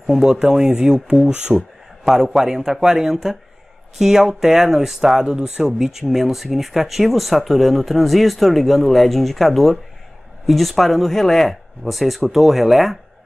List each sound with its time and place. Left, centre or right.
0.1 s a man's voice: centre
1.3 s speech: right
2.0 s a man's voice: centre